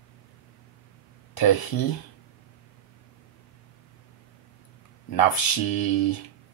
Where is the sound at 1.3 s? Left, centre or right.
Left.